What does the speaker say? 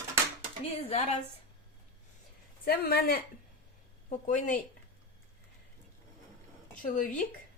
І зараз це в мене покойний чоловік.